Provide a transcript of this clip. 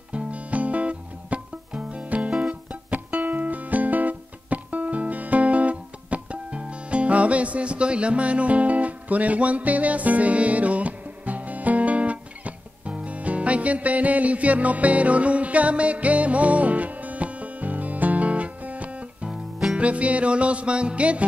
A veces doy la mano con el guante de acero. Hay gente en el infierno, pero nunca me quemo. Prefiero los banquetes.